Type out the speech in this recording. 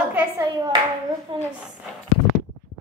Okay, so you all, we're gonna.